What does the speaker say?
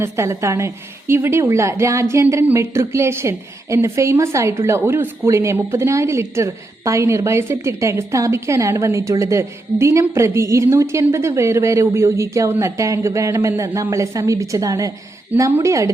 സ്ഥലത്താണ്. ഇവിടെയുള്ള രാജേന്ദ്രൻ മെട്രിക്കുലേഷൻ എന്ന് ഫേമസ് ആയിട്ടുള്ള ഒരു സ്കൂളിനെ 30,000 litre pioneer bioseptic tank സ്ഥാപിക്കാനാണ് വന്നിട്ടുള്ളത്. ദിനം പ്രതി 250 പേർ വരെ ഉപയോഗിക്കാവുന്ന ടാങ്ക് വേണമെന്ന് നമ്മളെ സമീപിച്ചതാണ്. നമ്മുടെ.